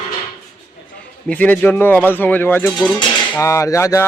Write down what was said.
মেশিনের জন্য আমাদের সঙ্গে যোগাযোগ করুন। আর যা যা।